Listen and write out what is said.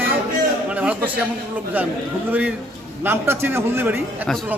মানে ভারতবর্ষে এমন লোক যান, হলদিবাড়ির নামটা চেনে হলদিবাড়ি একমাত্র।